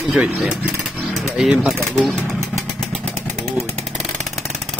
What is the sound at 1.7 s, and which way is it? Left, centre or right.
Vehicle, centre.